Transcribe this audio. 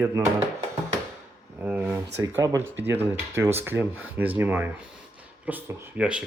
Під'єднана цей кабель під'єднаний, тобто його з клем не знімаю. Просто в ящик.